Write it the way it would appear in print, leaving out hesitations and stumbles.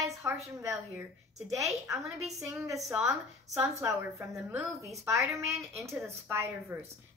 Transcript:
Guys, Harshan Bell here. Today, I'm going to be singing the song Sunflower from the movie Spider-Man Into the Spider-Verse.